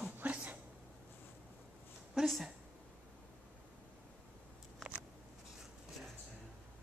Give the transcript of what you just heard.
What is that? What is that?